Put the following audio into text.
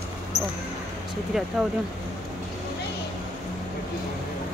Oh, saya tidak tahu dia.